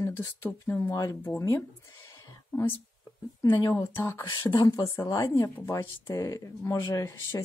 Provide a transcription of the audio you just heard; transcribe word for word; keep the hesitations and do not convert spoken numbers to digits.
Доступному альбомі. Ось на нього також дам посилання, побачите, може, щось.